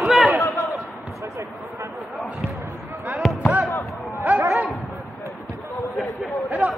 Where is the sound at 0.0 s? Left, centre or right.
Centre.